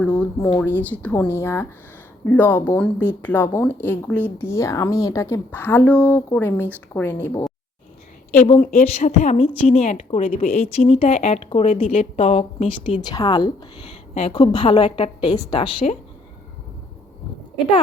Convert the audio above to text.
হলুদ, মরিচ, ধনিয়া, লবণ, বিট লবণ এগুলি দিয়ে আমি এটাকে ভালো করে মিক্সড করে নেব এবং এর সাথে আমি চিনি অ্যাড করে দিব। এই চিনিটা অ্যাড করে দিলে টক, মিষ্টি, ঝাল খুব ভালো একটা টেস্ট আসে। এটা।